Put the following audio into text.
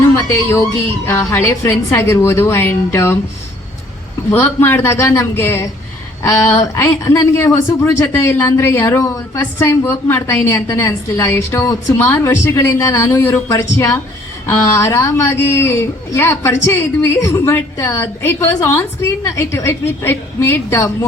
ಮತ್ತು ಯೋಗಿ ಹಳೆ ಫ್ರೆಂಡ್ಸ್ ಆಗಿರ್ಬೋದು. ಆ್ಯಂಡ್ ವರ್ಕ್ ಮಾಡಿದಾಗ ನನಗೆ ಹೊಸಬ್ರು ಜೊತೆ ಇಲ್ಲಾಂದರೆ ಯಾರೋ first time work ಮಾಡ್ತಾ ಇದೀನಿ ಅಂತಲೇ ಅನಿಸ್ಲಿಲ್ಲ. ಎಷ್ಟೋ ಸುಮಾರು ವರ್ಷಗಳಿಂದ ನಾನು ಇವರು ಪರಿಚಯ, ಆರಾಮಾಗಿ ಪರಿಚಯ ಇದ್ವಿ. But it was on screen, it made.